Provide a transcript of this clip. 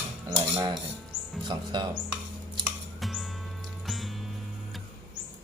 อร่อยมากเลยของชอบ